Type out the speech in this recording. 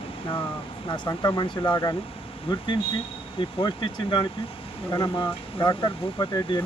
నా సొంత మనిషిలాగాని గుర్తించి ఈ పోస్ట్ ఇచ్చిన దానికి తన మా డాక్టర్ భూపతి రెడ్డి.